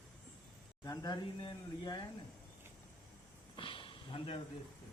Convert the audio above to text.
ગાંધારીને લઈ આવ્યા ને ગાંધાર દેશ.